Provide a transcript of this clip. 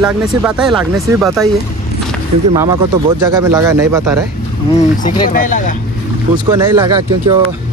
लगने से बताइए, लगने से भी बताइए, क्योंकि मामा को तो बहुत जगह में लगा, नहीं बता रहा है। सीक्रेट नहीं लगा। उसको नहीं लगा क्योंकि वो।